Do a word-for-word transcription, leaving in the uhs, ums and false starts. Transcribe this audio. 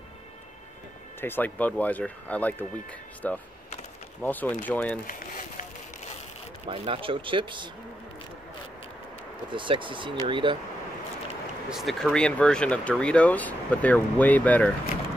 Tastes like Budweiser. I like the weak stuff. I'm also enjoying my nacho chips with the sexy senorita. This is the Korean version of Doritos, but they're way better.